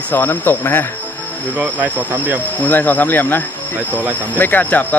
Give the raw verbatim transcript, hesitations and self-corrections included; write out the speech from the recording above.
สอน้ำตกนะฮะ หรือลายสอสามเหลี่ยม หมุนลายสอสามเหลี่ยมนะ ลายสอลายสามเหลี่ยม ไม่กล้าจับตอน